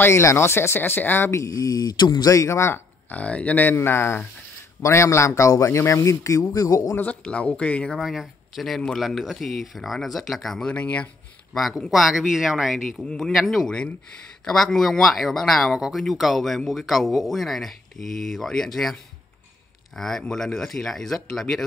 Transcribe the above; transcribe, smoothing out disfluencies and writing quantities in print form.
Quay là nó sẽ bị trùng dây các bác ạ. Đấy, cho nên là bọn em làm cầu vậy nhưng mà em nghiên cứu cái gỗ nó rất là ok nha các bác nha. Cho nên một lần nữa thì phải nói là rất là cảm ơn anh em. Và cũng qua cái video này thì cũng muốn nhắn nhủ đến các bác nuôi ong ngoại và bác nào mà có cái nhu cầu về mua cái cầu gỗ như này này thì gọi điện cho em. Đấy, một lần nữa thì lại rất là biết ơn.